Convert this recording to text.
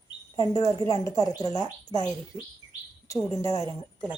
രണ്ട് പേർക്ക് രണ്ട് തരത്തിലുള്ള ഇതായിരിക്കും ചൂടിന്റെ കാര്യത്തിലൊക്കെ.